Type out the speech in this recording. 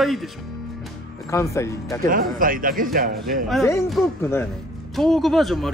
いでしょ。関西だけだ。関西だけじゃね。全国区ないの。東北バージョンもある。